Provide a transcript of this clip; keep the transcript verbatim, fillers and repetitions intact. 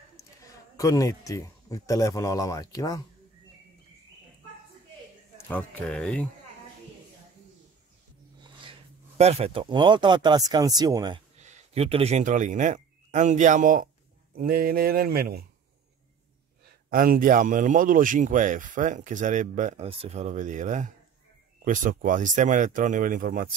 Connetti il telefono alla macchina. Ok. Perfetto, una volta fatta la scansione di tutte le centraline, andiamo nel, nel menu. Andiamo nel modulo cinque F, che sarebbe, adesso vi farò vedere, questo qua, sistema elettronico per l'informazione.